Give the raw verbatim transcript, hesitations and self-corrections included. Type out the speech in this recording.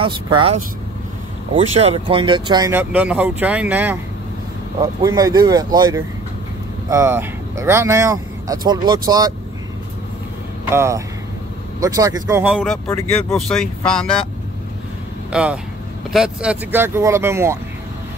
I'm surprised. I wish I'd have cleaned that chain up and done the whole chain now. But we may do that later. Uh, but right now, that's what it looks like. Uh, looks like it's gonna hold up pretty good. We'll see, find out. Uh, but that's, that's exactly what I've been wanting.